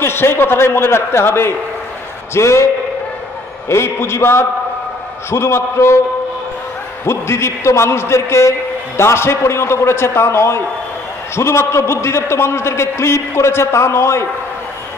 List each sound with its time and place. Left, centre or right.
0.0 s a man's voice: left
3.6 s a man's voice: left
7.1 s a man's voice: left